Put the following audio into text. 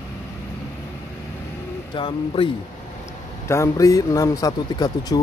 Damri 6137.